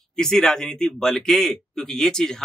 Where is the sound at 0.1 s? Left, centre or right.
Centre.